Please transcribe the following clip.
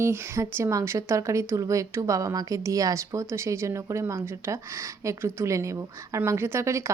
হচ্ছে মাংসের তরকারি তুলবো, একটু বাবা মাকে দিয়ে আসবো, তো সেই জন্য করে মাংসটা একটু তুলে নেব। আর মাংসের তরকারি।